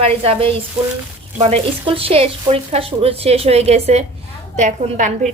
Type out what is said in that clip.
বাড়ি যাবে, স্কুল মানে স্কুল শেষ, পরীক্ষা শুরু শেষ হয়ে গেছে। তো এখন তানভীর।